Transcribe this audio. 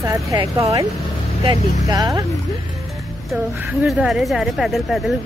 साथ है कौन? कनिका। तो गुरुद्वारे जा रहे पैदल पैदल।